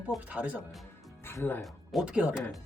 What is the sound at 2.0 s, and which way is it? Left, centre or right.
Speech, centre.